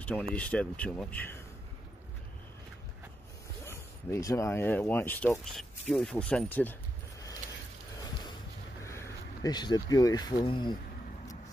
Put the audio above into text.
Don't want to disturb them too much. These are my white stocks, beautiful scented. This is a beautiful